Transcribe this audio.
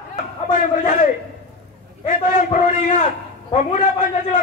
Apa yang terjadi? Itu yang perlu diingat. Pemuda Pancasila.